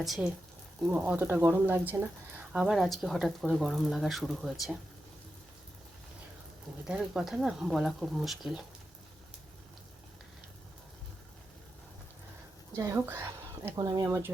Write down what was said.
আছে, অতটা গরম লাগছে না। আবার আজকে হঠাৎ করে গরম লাগা শুরু হয়েছে। ওয়েদারের কথা না বলা খুব মুশকিল। যাই হোক, এখন আমি আমার।